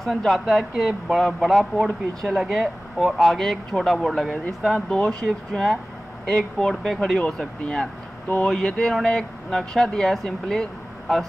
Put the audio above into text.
चाहता है कि बड़ा पोर्ट पीछे लगे और आगे एक छोटा पोर्ट लगे। इस तरह दो शिप्स जो हैं एक पोर्ट पे खड़ी हो सकती हैं। तो ये तो इन्होंने एक नक्शा दिया है सिंपली।